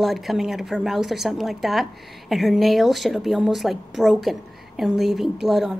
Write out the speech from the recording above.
Blood coming out of her mouth or something like that. And her nails should be almost like broken and leaving blood on.